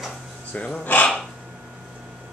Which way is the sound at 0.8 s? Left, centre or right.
Left.